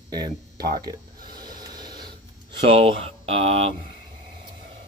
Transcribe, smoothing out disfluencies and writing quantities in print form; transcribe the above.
and pocket. So